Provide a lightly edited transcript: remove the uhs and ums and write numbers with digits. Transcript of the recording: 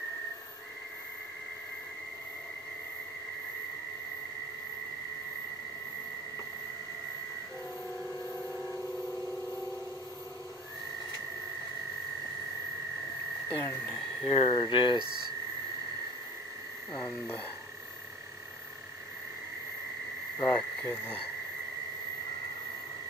And here it is on the back of the.